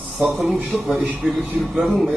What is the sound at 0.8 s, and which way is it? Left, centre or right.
A man's voice, centre.